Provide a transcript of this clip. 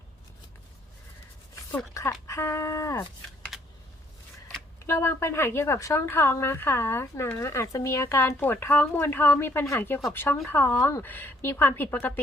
สุขภาพ ระวังปัญหาเกี่ยวกับช่องท้องนะคะนะอาจจะมีอาการปวดท้องมวนท้องมีปัญหาเกี่ยวกับช่องท้อง มีความผิดปกติ